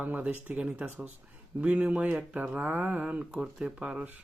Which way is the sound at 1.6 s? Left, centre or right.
Centre.